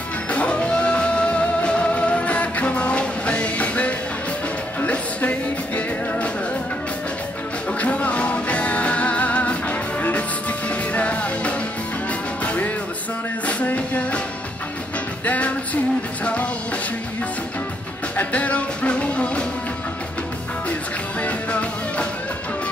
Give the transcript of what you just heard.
Oh, now come on, baby, let's stay together. Oh, come on now, let's stick it out. Well, the sun is sinking down into the tall trees, and that old blue moon is coming up.